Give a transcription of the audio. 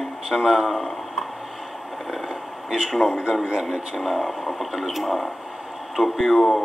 Σε ένα ισχνό 0-0, έτσι, ένα αποτέλεσμα το οποίο